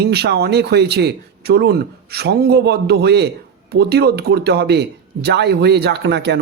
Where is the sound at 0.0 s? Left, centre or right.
Right.